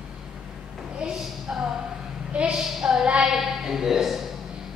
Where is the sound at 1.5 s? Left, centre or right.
Right.